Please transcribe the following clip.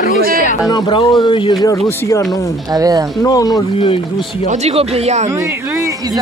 No, bravo, Russia no. È vero. No, no, Russia. Oggi Piani. Lui.